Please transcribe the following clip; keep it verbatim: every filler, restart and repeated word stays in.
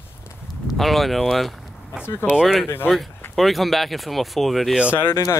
I don't really know when. But we're gonna, we're, we're gonna come back and film a full video. Saturday night.